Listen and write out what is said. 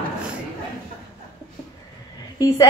He said.